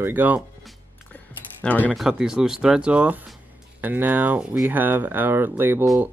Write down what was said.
There we go. Now we're going to cut these loose threads off. And now we have our label.